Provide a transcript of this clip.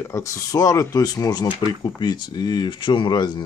Аксессуары, то есть можно прикупить. И в чем разница?